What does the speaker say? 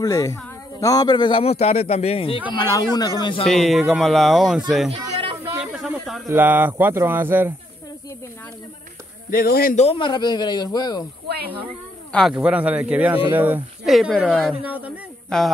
No, pero empezamos tarde también. Sí, como a la 1 comenzamos. Sí, como a las 11. Empezamos tarde. Las 4 van a ser. Pero sí es bien largo. De dos en dos más rápido hubiera ido el juego. Bueno. Ah, que fueran salir, que hubieran salido. Sí, pero. También.